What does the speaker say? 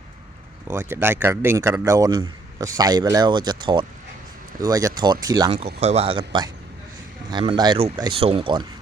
ว่าจะได้กระเด้งกระโดนใส่ไปแล้วก็จะถอด หรือว่าจะถอดทีหลังก็ค่อยว่ากันไป ให้มันได้รูปได้ทรงก่อน